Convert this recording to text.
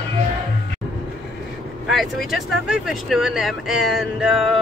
Alright, so we just left by Vishnu and them, and